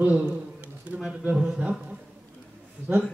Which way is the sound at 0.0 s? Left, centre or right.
Right.